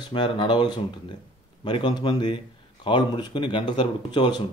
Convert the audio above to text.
మేర నడవలసి ఉంటుంది. మరికొంతమంది కాళ్ళు ముడుచుకుని గంటల తరబడి కూర్చోవలసి ఉంటుంది.